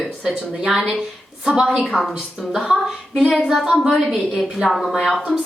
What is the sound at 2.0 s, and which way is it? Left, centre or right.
Speech, centre.